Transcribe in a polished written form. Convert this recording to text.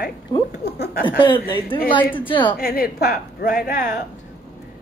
They do like to jump. And it popped right out.